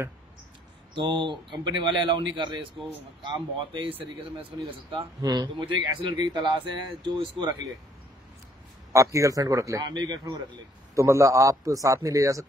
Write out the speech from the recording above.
तो कंपनी वाले अलाउ नहीं कर रहे इसको, काम बहुत है, इस तरीके से मैं इसको नहीं कर सकता। तो मुझे एक ऐसे लड़के की तलाश है जो इसको रख ले। आपकी गर्लफ्रेंड को रख ले? हाँ, मेरी गर्लफ्रेंड को रख ले। तो मतलब आप साथ नहीं ले जा सकते?